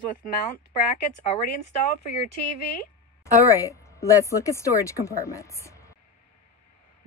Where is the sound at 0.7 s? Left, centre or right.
Centre.